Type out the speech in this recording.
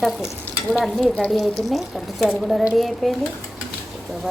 కూడా అన్నీ రెడీ అవుతున్నాయి. కట్టుచారు కూడా రెడీ అయిపోయింది. ఇక.